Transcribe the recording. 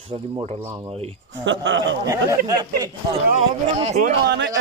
دی موٹر لان والی۔ اوہنوں آہنے۔